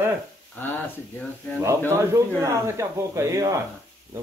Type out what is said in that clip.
Né? Ah, se Deus quiser. Vamos estar juntos lá daqui a pouco aí, ó.